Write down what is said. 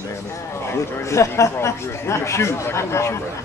Your shoes. Like a dog.